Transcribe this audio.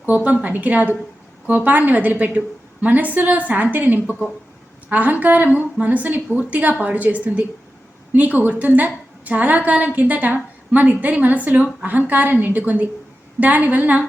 కోపం పనికిరాదు. కోపాన్ని వదిలిపెట్టు. మనస్సులో శాంతిని నింపుకో. అహంకారము మనసుని పూర్తిగా పాడు చేస్తుంది. నీకు గుర్తుందా, చాలా కాలం కిందట మనిద్దరి మనస్సులో అహంకారం నిండుకుంది. దానివలన